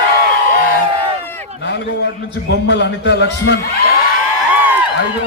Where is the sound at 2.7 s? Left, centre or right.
Left.